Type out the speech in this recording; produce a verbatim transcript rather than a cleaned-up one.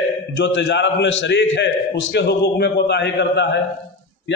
जो तिजारत में शरीक है उसके हुकूक में कोताही करता है।